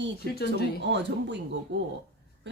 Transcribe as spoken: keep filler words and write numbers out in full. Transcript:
그 실존주의. 전, 어, 전부인 거고.